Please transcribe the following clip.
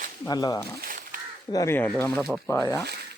നല്ലതാണ്. ഇതറിയാമല്ലോ, നമ്മുടെ പപ്പായ.